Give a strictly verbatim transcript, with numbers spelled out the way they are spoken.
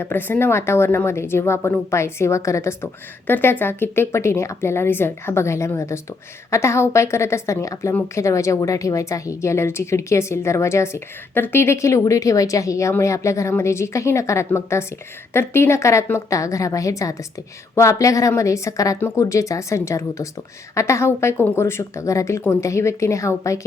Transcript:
प्रसन्न वातावरणामध्ये जेव्हा आपण उपाय सेवा करत असतो तर त्याचा कित्येक पटीने आपल्याला रिझल्ट हा बघायला मिळत असतो. आता हा उपाय करत असताना आपला मुख्य दरवाजा उघडा ठेवायचा आहे. गॅलरीची खिडकी असेल, दरवाजा असेल तर ती देखील उघडी ठेवायची आहे. यामुळे आपल्या घरामध्ये जी काही नकारात्मकता असेल तर ती नकारात्मकता घराबाहेर जात असते व आपल्या घरामध्ये सकारात्मक ऊर्जेचा संचार होत असतो. आता हा उपाय कोण करू शकतं? घरातील कोणत्याही व्यक्तीने हा उपाय केला.